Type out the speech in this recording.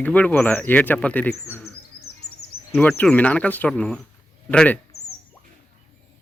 సిగ్గుపడిపోలే, ఏడు చెప్పాలి తెలియక. నువ్వు అటు చూడు, మీ నాన్న కలిసి చూడు నువ్వు. రెడీ.